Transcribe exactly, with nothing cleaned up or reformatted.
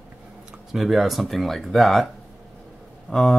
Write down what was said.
So maybe I have something like that. Uh,